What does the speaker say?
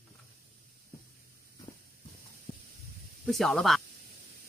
不小了吧？